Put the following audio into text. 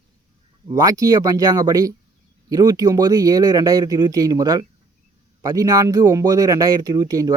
வாக்கிய பஞ்சாங்கப்படி 29/7/2025 முதல் 14/9/2025.